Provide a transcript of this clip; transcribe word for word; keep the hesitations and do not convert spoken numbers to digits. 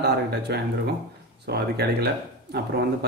Target achieve ஆயிருந்திருக்கும். So அது கிடைக்கல. அப்புறம் வந்து.